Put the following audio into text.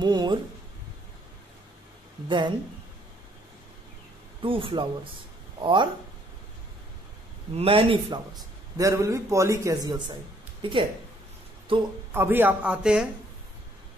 More than two flowers or many flowers, there will be polychasial cyme. ठीक है, तो अभी आप आते हैं।